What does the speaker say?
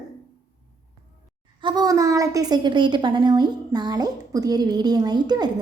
അപ്പോൾ നാളത്തെ സെക്രട്ടേറിയറ്റ് പഠനമായി നാളെ പുതിയൊരു വീഡിയോയുമായിട്ട് വരുന്നു.